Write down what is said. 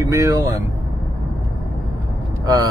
Mill and